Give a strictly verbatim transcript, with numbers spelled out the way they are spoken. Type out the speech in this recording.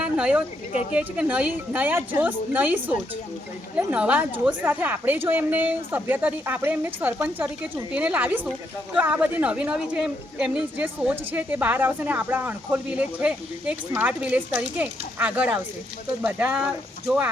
નયો કે કહે છે કે નઈ નયા જોશ નઈ સોચ, એટલે નવા જોશ સાથે આપણે જો એમને સભ્ય તરીકે, આપણે એમને સરપંચ તરીકે ચૂંટીને લાવીશું તો આ બધી નવી નવી જે એમની જે સોચ છે તે બહાર આવશે અને આપણા અણખોલ વિલેજ છે તે એક સ્માર્ટ વિલેજ તરીકે આગળ આવશે. તો બધા જો.